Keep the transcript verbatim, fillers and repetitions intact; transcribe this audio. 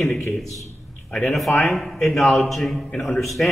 Indicates, identifying, acknowledging, and understanding.